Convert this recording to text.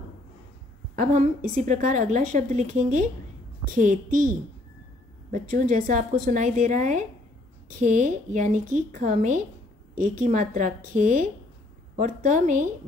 अब हम इसी प्रकार अगला शब्द लिखेंगे खेती। बच्चों, जैसा आपको सुनाई दे रहा है, खे यानी कि ख में एक ही मात्रा खे और त में।